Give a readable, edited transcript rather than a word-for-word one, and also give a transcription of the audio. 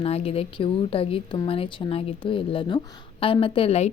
ಚೆನ್ನಾಗಿದೆ, ಕ್ಯೂಟಾಗಿ ತುಂಬಾ ಚೆನ್ನಾಗಿತ್ತು ಎಲ್ಲನೂ. ಮತ್ತು ಲೈಟ್.